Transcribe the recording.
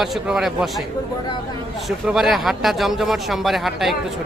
শুক্রবারে বসে। শুক্রবারের হাটটা জমজমাট, সোমবারের হাটটা একটু ছোট।